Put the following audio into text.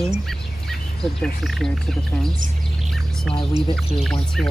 So they're secure to the fence. So I weave it through once here.